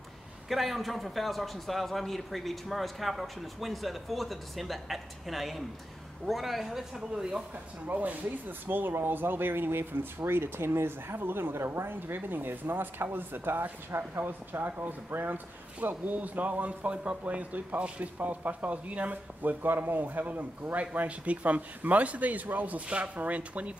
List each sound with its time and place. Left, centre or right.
0.5 s a man's voice: centre
7.9 s speech: right